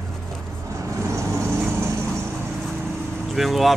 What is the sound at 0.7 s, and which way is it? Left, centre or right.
Vehicle, right.